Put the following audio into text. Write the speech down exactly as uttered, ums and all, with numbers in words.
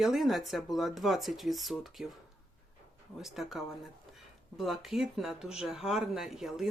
Ялина ця була двадцять відсотків. Ось така вона блакитна, дуже гарна ялина.